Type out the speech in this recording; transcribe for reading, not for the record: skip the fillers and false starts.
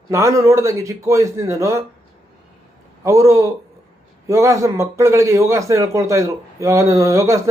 ನಾನು ನೋಡ್ದಂಗೆ ಚಿಕ್ಕ ವಯಸ್ಸಿನಿಂದನೂ ಅವರು ಯೋಗಾಸನ, ಮಕ್ಕಳುಗಳಿಗೆ ಯೋಗಾಸನ ಹೇಳ್ಕೊಳ್ತಾಯಿದ್ರು. ಯೋಗಾಸನ.